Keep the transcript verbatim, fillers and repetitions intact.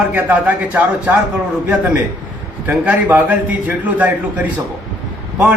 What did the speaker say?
કહેતા હતા કે ચારો ચાર કરોડ રૂપિયા તમે ટંકારી ભાગલથી જેટલું થાય એટલું કરી શકો, પણ.